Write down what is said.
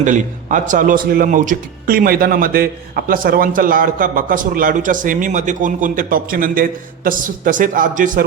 मंडळी, आज चालू असलेल्या मौजे किकली मैदानामध्ये आपला सर्वांचा लाडका बकासूर लाडूच्या सेमीमध्ये कोणकोणते टॉपचे नंदी आहेत, तसेच आज जे सर्व.